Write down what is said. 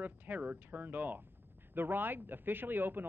Of Terror turned off. The ride officially opened.